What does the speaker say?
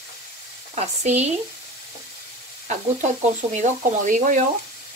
Así, al gusto del consumidor, como digo yo.